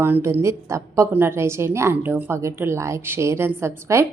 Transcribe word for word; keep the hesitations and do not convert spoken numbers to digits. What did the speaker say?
బాగుంటుంది. తప్పకుండా ట్రై చేయండి. And don't forget to like, share and subscribe.